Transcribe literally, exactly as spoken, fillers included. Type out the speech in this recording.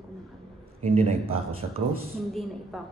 Ng Ama. Hindi na ipako sa krus. Hindi na ipako.